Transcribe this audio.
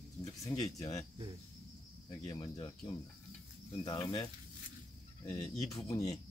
지금 이렇게 생겨 있죠. 네. 여기에 먼저 끼웁니다. 그 다음에 이 부분이.